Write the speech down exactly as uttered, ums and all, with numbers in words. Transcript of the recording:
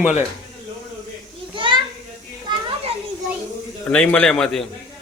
મળે. નહીં મળે એમાંથી.